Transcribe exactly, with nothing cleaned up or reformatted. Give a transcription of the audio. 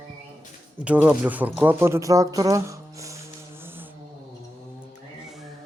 Дороблю форкопа до трактора.